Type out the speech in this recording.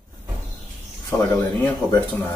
Fala galerinha, Roberto na